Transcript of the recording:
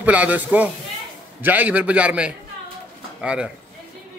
पिला दो इसको, जाएगी फिर बाजार में। अरे।